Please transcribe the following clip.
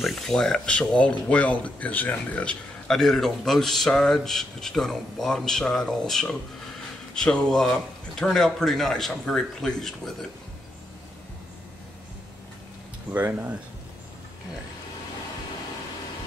Flat, so all the weld is in this. I did it on both sides. It's done on the bottom side also. So it turned out pretty nice. I'm very pleased with it. Very nice. Okay.